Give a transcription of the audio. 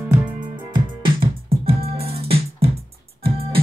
(no speech)